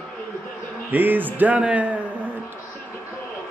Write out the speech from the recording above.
He's done it.